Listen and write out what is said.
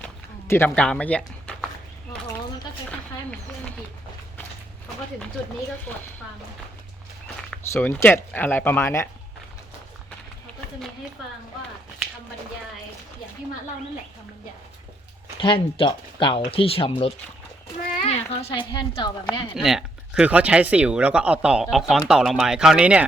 ที่ทำการเมื่อกี้ อ๋อ มันก็จะคล้ายๆเหมือนที่อังกฤษพอถึงจุดนี้ก็กดฟัง 07 อะไรประมาณเนี้ย เขาก็จะมีให้ฟังว่าคำบรรยายอย่างที่มาเล่านั่นแหละคำบรรยาย แท่นเจาะเก่าที่ชำรุด เนี่ยเขาใช้แท่นเจาะแบบเนี้ยเห็นไหม เนี่ย คือเขาใช้สิ่วแล้วก็เอาตอกเอาค้อนตอกลงไป คราวนี้เนี่ย